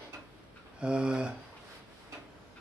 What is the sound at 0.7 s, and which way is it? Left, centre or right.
Speech, centre.